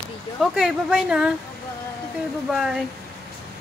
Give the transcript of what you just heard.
Okay, bye-bye na. Okay, bye-bye.